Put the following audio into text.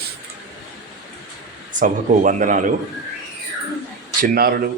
సభకు వందనాలు. చిన్నారులు.